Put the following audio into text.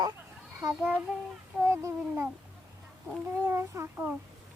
শাকের করে দিবি না, কিন্তু থাকো।